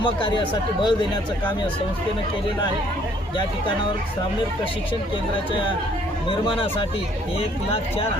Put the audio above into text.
कार्यासाठी बळ देण्याचं काम या संस्थेनं केलेलं आहे. या ठिकाणावर श्रामणेर प्रशिक्षण केंद्राच्या निर्माणासाठी 1,04.